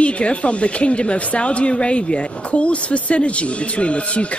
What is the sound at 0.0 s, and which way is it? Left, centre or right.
A woman's voice, left.